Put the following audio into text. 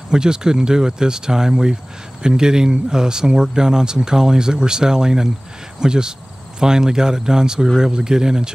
We just couldn't do it this time. We've been getting some work done on some colonies that we're selling, and we just finally got it done, so we were able to get in and check.